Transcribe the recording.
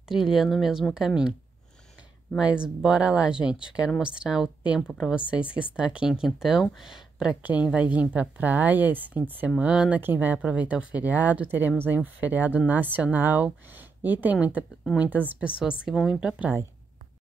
Trilhando o mesmo caminho. Mas bora lá, gente. Quero mostrar o tempo para vocês que está aqui em Quintão, para quem vai vir para a praia esse fim de semana, quem vai aproveitar o feriado. Teremos aí um feriado nacional e tem muitas pessoas que vão vir para a praia.